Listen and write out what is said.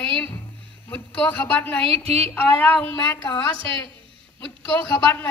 मुझको खबर नहीं थी आया हूँ मैं कहाँ से, मुझको खबर।